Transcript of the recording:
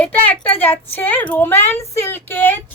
এটা একটা যাচ্ছে রোম্যান সিল্কে।